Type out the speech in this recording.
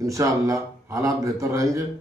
इंशाअल्लाह हालात बेहतर रहेंगे।